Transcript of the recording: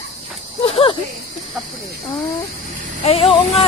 Kapre. Ah, ay, oo nga.